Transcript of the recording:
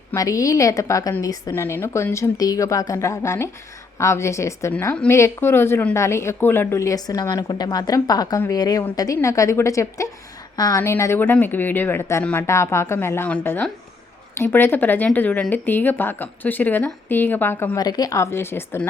మరీ లేత పాకం తీస్తున్నా నేను, కొంచెం తీగ పాకం రాగానే ఆఫ్ చేసేస్తున్నా. మీరు ఎక్కువ రోజులు ఉండాలి, ఎక్కువ లడ్డూలు చేస్తున్నాం అనుకుంటే మాత్రం పాకం వేరే ఉంటుంది. నాకు అది కూడా చెప్తే నేను అది కూడా మీకు వీడియో పెడతాను అనమాట, ఆ పాకం ఎలా ఉంటుందో. ఇప్పుడైతే ప్రజెంట్ చూడండి తీగ పాకం చూసిరు కదా, తీగ పాకం వరకే ఆఫ్ చేసేస్తున్నా.